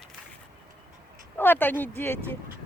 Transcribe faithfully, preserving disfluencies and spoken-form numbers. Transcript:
Вот они, дети.